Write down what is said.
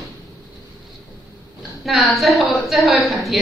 那最后一款贴。